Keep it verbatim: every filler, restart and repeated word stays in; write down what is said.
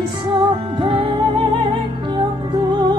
백년도.